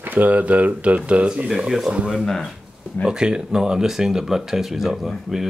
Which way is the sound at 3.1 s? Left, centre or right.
Centre.